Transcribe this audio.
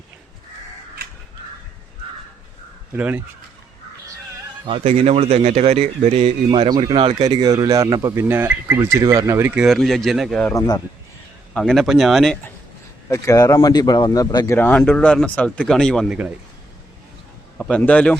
ഇതാണ് ആ തെങ്ങിന്റെ മുകളിൽ തെങ്ങേറ്റക്കാർ ഇവർ ഈ മരം മുറിക്കുന്ന ആൾക്കാർ കയറില്ല പറഞ്ഞപ്പോൾ പിന്നെ വിളിച്ചിട്ട് പറഞ്ഞു അവർ കയറുന്നില്ല, ജനെ കയറണം എന്ന് പറഞ്ഞു. അങ്ങനെ അപ്പം ഞാൻ കയറാൻ വേണ്ടി ഇവിടെ വന്ന ഇവിടെ ഗ്രാൻഡ് റോഡ് പറഞ്ഞ സ്ഥലത്തേക്കാണ് ഈ വന്നിക്കണത്. അപ്പോൾ എന്തായാലും.